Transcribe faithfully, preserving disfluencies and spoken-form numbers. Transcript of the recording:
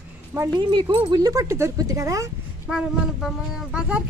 మళ్ళీ మీకు ఉల్లిపట్టు దొరుకుద్ది కదా, మన మన బజార్కి.